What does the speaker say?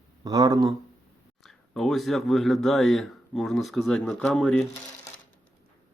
Гарно. А ось як виглядає, можна сказати, на камері.